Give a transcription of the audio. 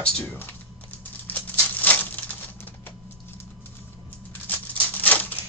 2.